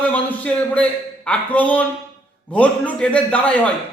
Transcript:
মানুষের উপরে আক্রমণ, ভোট লুট এদের দ্বারাই হয়।